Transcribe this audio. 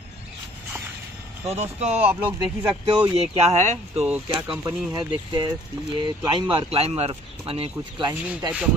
तो दोस्तों आप लोग देख ही सकते हो ये क्या है, तो क्या कंपनी है देखते हैं। ये क्लाइंबर माने कुछ क्लाइंबिंग टाइप का।